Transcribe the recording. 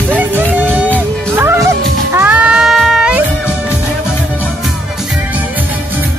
Sini, sini. Hai.